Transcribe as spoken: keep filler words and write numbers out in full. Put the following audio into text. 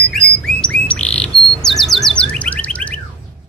(no speech)